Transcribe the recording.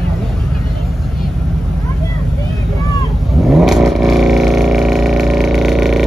(no speech)